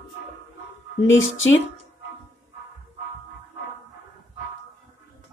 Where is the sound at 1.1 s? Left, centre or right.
Left.